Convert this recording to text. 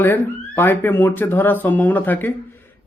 পাইপে মরচে ধরার সম্ভাবনা থাকে।